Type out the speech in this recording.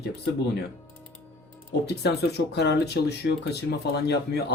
Yapısı bulunuyor. Optik sensör çok kararlı çalışıyor, kaçırma falan yapmıyor.